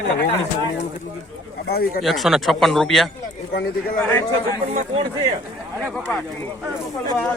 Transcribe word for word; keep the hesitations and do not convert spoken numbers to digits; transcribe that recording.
એકસો ને છપ્પન રૂપિયા.